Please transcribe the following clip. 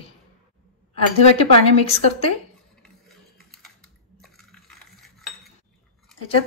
अर्धी वाटी पाणी मिक्स करते. त्याच्यात.